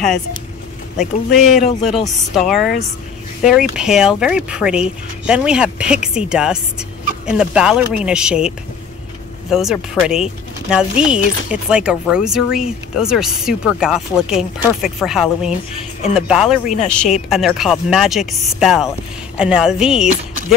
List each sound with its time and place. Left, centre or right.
0.9 s speech: centre